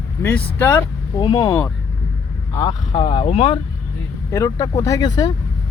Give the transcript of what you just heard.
Mister Omar. আহা ওমর, এই রোডটা কোথায় গেছে?